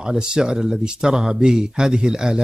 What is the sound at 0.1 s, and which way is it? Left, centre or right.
Speech, right.